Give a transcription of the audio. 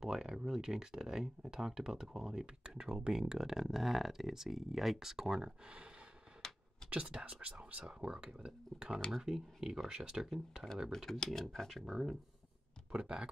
Boy, I really jinxed it, eh? I talked about the quality control being good, and that is a yikes corner. Just the Dazzlers, though, so we're okay with it. Connor Murphy, Igor Shesterkin, Tyler Bertuzzi, and Patrick Maroon. Put it back.